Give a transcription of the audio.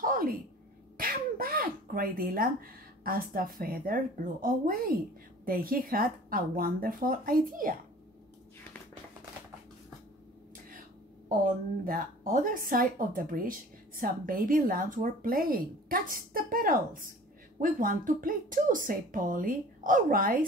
Holly. "Come back," cried Dylan as the feather blew away. Then he had a wonderful idea. On the other side of the bridge, some baby lambs were playing. "Catch the petals." "We want to play too," said Polly. "All right,"